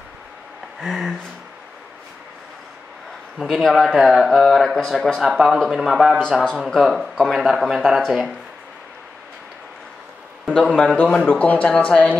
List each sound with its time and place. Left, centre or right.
0.7 s speech: centre
3.3 s speech: centre
10.4 s speech: centre